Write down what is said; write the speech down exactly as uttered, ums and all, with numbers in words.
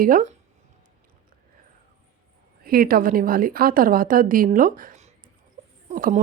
Heat అవ్వనివ్వాలి. ఆ తర్వాత దీనిలో ఒక.